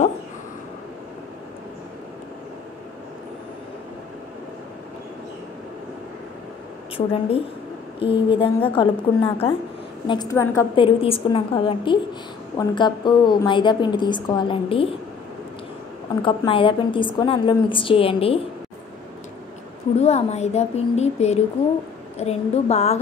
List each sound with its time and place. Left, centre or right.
7.1 s a woman's voice: left
11.0 s a woman's voice: left
16.2 s a woman's voice: left
20.0 s a woman's voice: left